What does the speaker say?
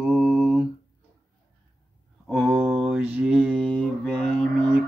Hoje vem me.